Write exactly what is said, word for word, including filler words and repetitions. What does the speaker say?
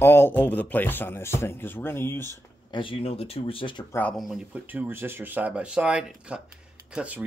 All over the place on this thing, because we're gonna use, as you know, the two resistor problem. When you put two resistors side by side, it cut, cuts the